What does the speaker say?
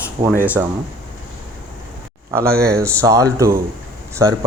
Spoon వేసాము. అలాగే salt సరిపడా.